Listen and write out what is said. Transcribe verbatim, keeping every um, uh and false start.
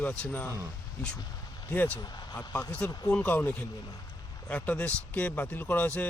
পারছে না, ইস্যু, ঠিক আছে। আর পাকিস্তান কোন কারণে খেলবে না? একটা দেশকে বাতিল করা হয়েছে।